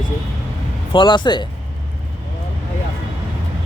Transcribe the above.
ফল আছে?